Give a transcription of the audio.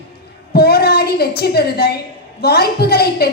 போராடி வெற்றி பெறுதல், வாய்ப்புகளை.